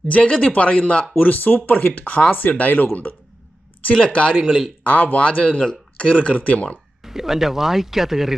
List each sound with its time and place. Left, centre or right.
0.1 s speech: centre
3.9 s speech: centre
4.4 s speech: centre
4.8 s speech: left
7.0 s speech: centre